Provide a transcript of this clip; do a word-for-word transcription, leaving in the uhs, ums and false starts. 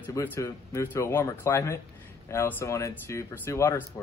To move to move to a warmer climate. I also wanted to pursue water sports.